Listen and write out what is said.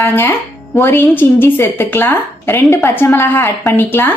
1 inch இஞ்சி சேர்த்துக்கலாம். 2 பச்சை மிளகாய் ஆட் பண்ணிக்கலாம்.